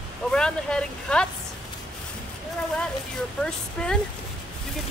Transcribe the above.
Around the head and cuts. You pirouette into your first spin. You can